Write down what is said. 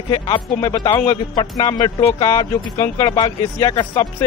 आपको मैं बताऊंगा कि पटना मेट्रो का जो कि कंकड़बाग एशिया का सबसे